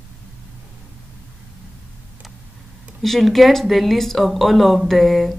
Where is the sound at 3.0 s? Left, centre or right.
Centre.